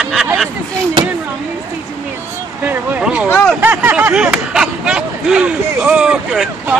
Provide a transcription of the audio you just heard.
I used to sing the end wrong. He was teaching me a better way. Oh. Okay.